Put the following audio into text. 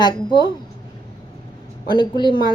রাখবো। অনেকগুলি মাল।